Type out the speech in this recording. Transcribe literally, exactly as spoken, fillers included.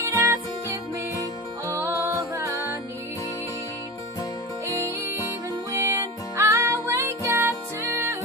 Doesn't give me all I need. Even when I wake up to.